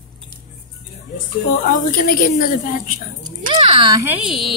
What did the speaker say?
Well, are we gonna get another batch? Yeah, hey.